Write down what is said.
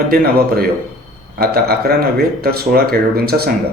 मध्ये नवा प्रयोग, आता 11 नव्हे तर 16 खेळाडूंचा संघ.